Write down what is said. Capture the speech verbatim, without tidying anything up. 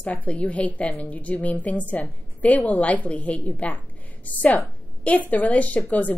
Respectfully, you hate them and you do mean things to them, they will likely hate you back. So if the relationship goes in